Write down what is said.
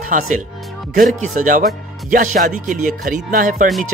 हासिल। घर की सजावट या शादी के लिए खरीदना है फर्नीचर।